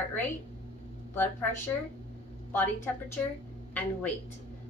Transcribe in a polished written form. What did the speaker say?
Heart rate, blood pressure, body temperature, and weight.